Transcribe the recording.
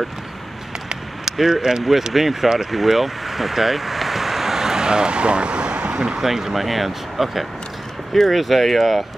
Here and with a beam shot, if you will. Okay. Oh, darn. Too many things in my hands. Okay. Here is a